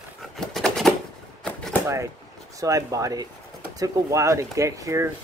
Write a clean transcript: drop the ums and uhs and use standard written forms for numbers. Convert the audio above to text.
So I bought it. It took a while to get here.